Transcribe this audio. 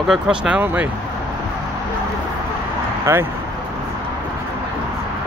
I'll go across now, won't we? Hey?